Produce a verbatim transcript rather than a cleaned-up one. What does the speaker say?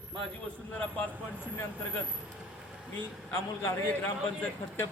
माझी वसुंधरा पाच पॉईंट शून्य अंतर्गत मी अमोल गाडगे, ग्रामपंचायत फत्तेपूर.